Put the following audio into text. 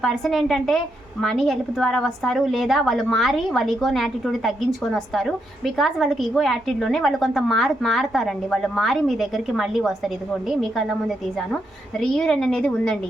Person ఏంటంటే money help ద్వారా వస్తారు, లేదా వాళ్ళు మారి వాళ్ళ ఈగో యాటిట్యూడ్ తగ్గించుకొని వస్తారు. Because వాళ్ళకి ఈగో యాటిట్యూడ్లోనే వాళ్ళు కొంత మారుతారండి. వాళ్ళు మారి మీ దగ్గరికి మళ్ళీ వస్తారు. ఇదిగోండి, మీ కళ్ళ ముందే తీసాను. రీయూనియన్ అనేది ఉందండి.